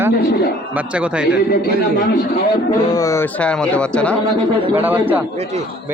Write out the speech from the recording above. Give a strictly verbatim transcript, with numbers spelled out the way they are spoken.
বাচ্চা কোথায় এটা? ও ছায়ার মধ্যে বাচ্চা না? বেটা বাচ্চা? বেটি।